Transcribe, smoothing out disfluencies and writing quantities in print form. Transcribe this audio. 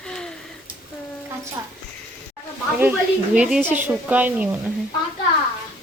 আচ্ছা। ধুয়ে দিয়েছি, শুকায়নি মনে হয়। পাকা।